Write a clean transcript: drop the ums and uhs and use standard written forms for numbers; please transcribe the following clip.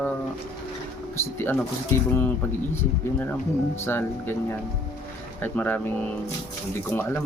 Positibong pag-iisip, yun na lang po. Sal, ganyan. Kahit maraming, hindi ko nga alam.